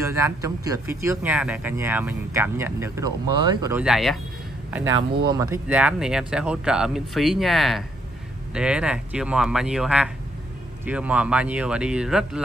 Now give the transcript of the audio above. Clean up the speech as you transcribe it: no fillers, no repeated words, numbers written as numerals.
Dán chống trượt phía trước nha, để cả nhà mình cảm nhận được cái độ mới của đôi giày á. Anh nào mua mà thích dán thì em sẽ hỗ trợ miễn phí nha. Đế này chưa mòn bao nhiêu ha, chưa mòn bao nhiêu và đi rất là.